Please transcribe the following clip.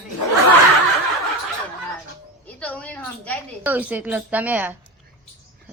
એ તો હું એને સમજાઈ દઈશ એટલે તમે.